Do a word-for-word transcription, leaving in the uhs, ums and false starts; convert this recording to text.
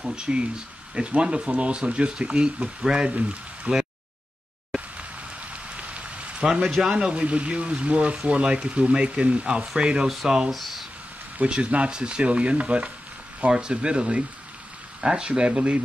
Cheese. It's wonderful also just to eat with bread and glass. Parmigiano we would use more for like if we were making Alfredo sauce, which is not Sicilian, but parts of Italy. Actually, I believe.